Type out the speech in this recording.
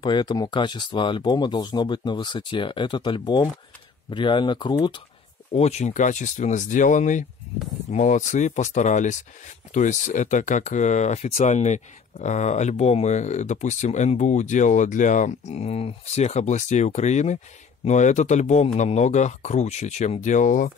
Поэтому качество альбома должно быть на высоте. Этот альбом реально крут, очень качественно сделанный. Молодцы, постарались. То есть это как официальные альбомы, допустим, НБУ делала для всех областей Украины. Но этот альбом намного круче, чем делала.